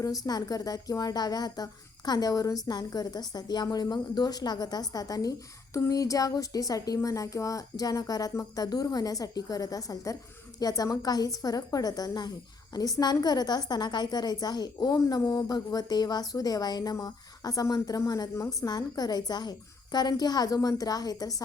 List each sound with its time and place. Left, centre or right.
0.3 s a woman's voice: left
14.9 s a woman's voice: left